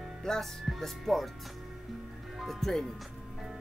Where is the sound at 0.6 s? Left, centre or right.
Centre.